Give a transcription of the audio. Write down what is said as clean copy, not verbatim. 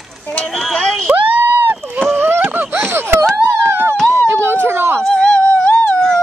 They're gonna be dirty. It won't turn off.